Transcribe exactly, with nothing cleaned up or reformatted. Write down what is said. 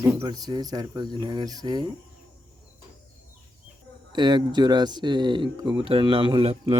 ডিম পারছে, চার পাঁচ দিন হয়ে গেছে। এক জোড়া আছে, কবুতরের নাম হলো আপনার।